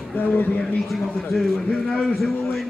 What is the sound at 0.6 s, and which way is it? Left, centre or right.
A man's voice, centre.